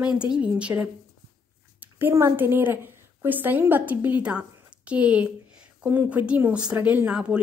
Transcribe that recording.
Di vincere per mantenere questa imbattibilità che comunque dimostra che il Napoli.